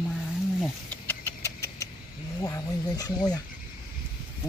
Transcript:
ម៉ែនេះវ៉ាវែងវែងឆ្លយ។